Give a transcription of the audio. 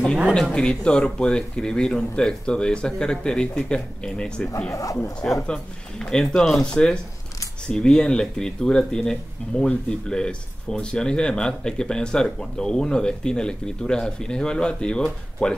Ningún escritor puede escribir un texto de esas características en ese tiempo, ¿cierto? Entonces, si bien la escritura tiene múltiples funciones y demás, hay que pensar cuando uno destina la escritura a fines evaluativos, cuáles